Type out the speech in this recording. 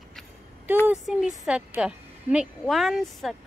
Two semicircle. Make one circle.